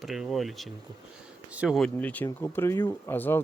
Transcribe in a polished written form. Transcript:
Прививаю лічинку. Сьогодні лічинку прив'ю, а завтра.